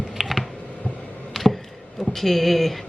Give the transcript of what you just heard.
โอเค